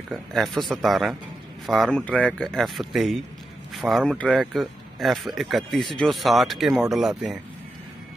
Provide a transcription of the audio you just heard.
F17, Farmtrac F23, Farmtrac F31 जो 60 के model आते हैं।